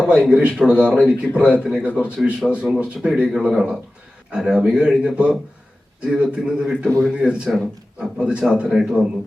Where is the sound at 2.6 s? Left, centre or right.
Centre.